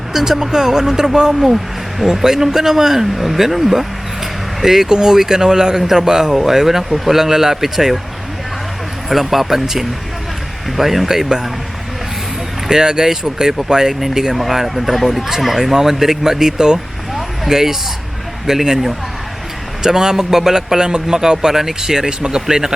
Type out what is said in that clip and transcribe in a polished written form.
Doon sa Macau, anong trabaho mo? O, painom ka naman. O, ganun ba? Eh, kung uwi ka na wala kang trabaho, ay wala ko, walang lalapit sa'yo. Walang papansin. Diba yung kaibahan? Kaya guys, huwag kayo papayag na hindi kayo makahanap ng trabaho dito sa Macau. Yung mga mandirigma dito, guys, galingan nyo. Sa mga magbabalak pa lang mag-Macau para next year is mag-apply na kayo.